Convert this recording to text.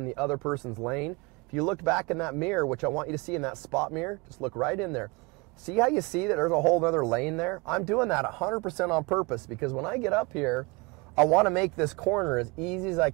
In the other person's lane. If you look back in that mirror, which I want you to see in that spot mirror, just look right in there. See how you see that there's a whole other lane there? I'm doing that 100% on purpose because when I get up here, I want to make this corner as easy as I